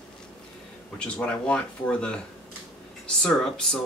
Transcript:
Which is what I want for the syrup. So